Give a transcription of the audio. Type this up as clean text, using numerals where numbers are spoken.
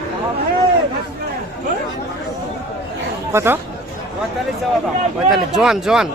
কত? 45। জোয়ান জোয়ান।